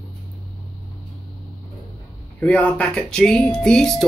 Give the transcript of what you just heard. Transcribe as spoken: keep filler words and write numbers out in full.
Here we are back at G. These